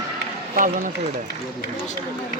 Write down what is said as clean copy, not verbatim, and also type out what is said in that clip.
তাজা না তো এটা।